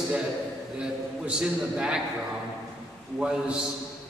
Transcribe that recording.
That was in the background was